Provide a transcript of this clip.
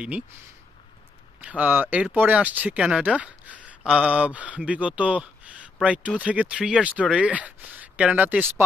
এরপরে আসছে কানাডা। বিগত প্রায় 2 থেকে 3 ইয়ার্স ধরে কানাডাতে।